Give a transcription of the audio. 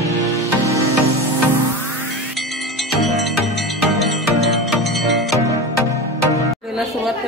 सुरुवात.